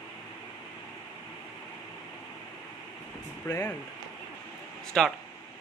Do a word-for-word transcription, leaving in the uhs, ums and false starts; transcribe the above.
Brand. Start.